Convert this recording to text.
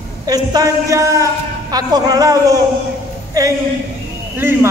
Están ya acorralados en Lima.